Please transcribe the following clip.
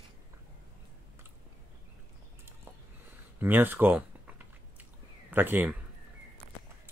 Mięsko takie.